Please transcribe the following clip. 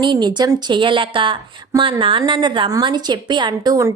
నిజం చేయలేక మా నాన్నను రమ్మని చెప్పి అంటూ.